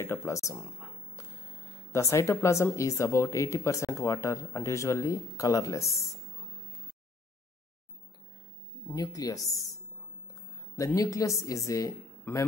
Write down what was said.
Cytoplasm. The cytoplasm is about 80% water and usually colorless. Nucleus. The nucleus is a